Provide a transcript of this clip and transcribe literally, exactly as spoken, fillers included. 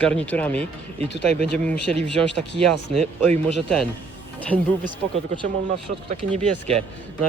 Garniturami i tutaj będziemy musieli wziąć taki jasny, oj, może ten. Ten byłby spoko, tylko czemu on ma w środku takie niebieskie? No.